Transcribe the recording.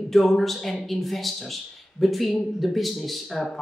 Donors and investors, between the business.